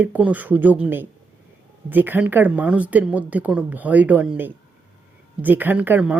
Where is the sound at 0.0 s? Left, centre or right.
Centre.